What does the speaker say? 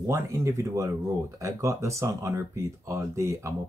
One individual wrote, "I got the song on repeat all day. I'm